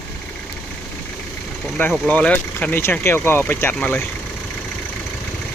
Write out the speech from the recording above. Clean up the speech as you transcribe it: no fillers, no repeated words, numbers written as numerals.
ผมได้6ล้อแล้ว คันนี้ช่างแก้วก็ไปจัดมาเลย